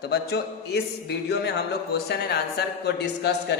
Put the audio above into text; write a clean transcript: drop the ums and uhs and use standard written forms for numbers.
तो बच्चों, इस वीडियो में हम लोग question and answer को डिस्कस करेंगे।